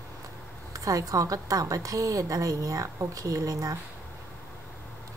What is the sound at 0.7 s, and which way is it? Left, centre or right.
A woman's voice, right.